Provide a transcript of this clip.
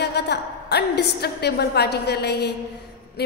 कहा था? Indestructible particle है ये।